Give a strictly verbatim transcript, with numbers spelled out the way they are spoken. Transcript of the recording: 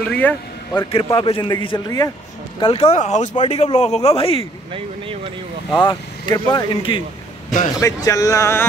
रही है और कृपा पे जिंदगी चल रही है। कल का हाउस पार्टी का ब्लॉग होगा भाई। नहीं नहीं होगा, नहीं होगा। हाँ कृपा इनकी। अबे चलना।